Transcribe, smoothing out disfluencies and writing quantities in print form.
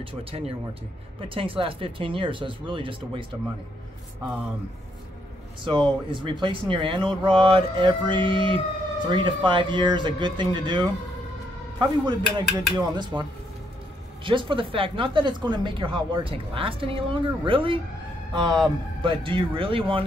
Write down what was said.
To a 10-year warranty. But tanks last 15 years, so it's really just a waste of money. So is replacing your anode rod every 3 to 5 years a good thing to do? Probably would have been a good deal on this one. Just for the fact, not that it's going to make your hot water tank last any longer, really, but do you really want